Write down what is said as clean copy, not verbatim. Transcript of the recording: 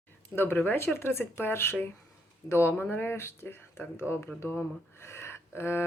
Добрий вечір, 31-й. Дома нарешті. Так, добре, дома.